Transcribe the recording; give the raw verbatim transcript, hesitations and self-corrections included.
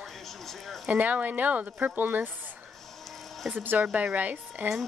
And now I know the purpleness is absorbed by rice and